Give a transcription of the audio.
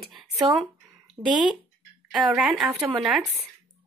So they ran after monarchs.